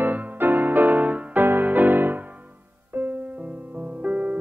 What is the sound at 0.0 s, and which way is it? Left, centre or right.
Music, right.